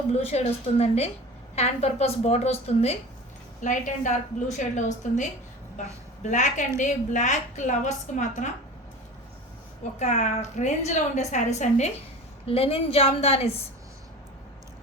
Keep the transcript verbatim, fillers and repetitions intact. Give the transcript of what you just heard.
Blue shade వస్తుందండి. Hand purpose border వస్తుంది. Light and dark blue షేడ్లో వస్తుంది. బ్లాక్ అండి. బ్లాక్ లవర్స్కి మాత్రం ఒక రేంజ్లో ఉండే శారీస్ అండి. లెనిన్ జామ్దానిస్.